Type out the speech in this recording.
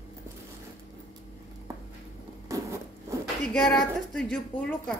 370 Kak.